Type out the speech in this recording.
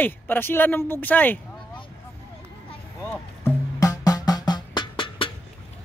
Para sila ng bugsay. Oh.